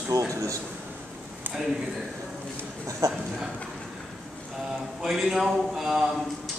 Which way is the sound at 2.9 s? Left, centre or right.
Right.